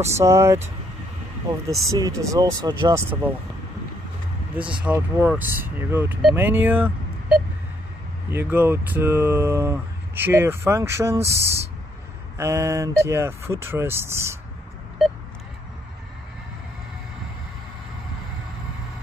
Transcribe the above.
Side of the seat is also adjustable. This is how it works. You go to menu, you go to chair functions, and yeah, footrests.